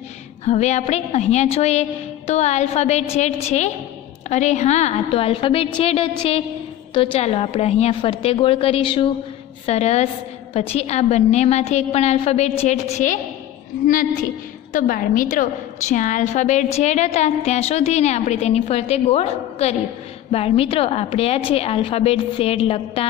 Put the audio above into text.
હવે આપણે અહીંયા જોઈએ તો આ આલ્ફાબેટ ઝેડ છે. અરે હા, આ તો આલ્ફાબેટ ઝેડ જ છે. તો ચાલો આપણે અહીંયા ફરતે ગોળ કરીશું. સરસ. પછી આ બંનેમાંથી એક પણ આલ્ફાબેટ ઝેડ છે? નથી. તો બાળમિત્રો, જ્યાં આલ્ફાબેટ ઝેડ હતા ત્યાં શોધીને આપણે તેની ફરતે ગોળ કર્યું. બાળમિત્રો, આપણે આ છે આલ્ફાબેટ ઝેડ લખતા.